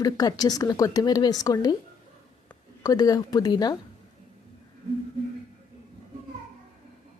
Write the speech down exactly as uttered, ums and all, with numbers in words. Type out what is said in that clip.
ఇప్పుడు కట్ చేసుకున్న కొత్తిమీర వేసుకోండి, కొద్దిగా పుదీనా.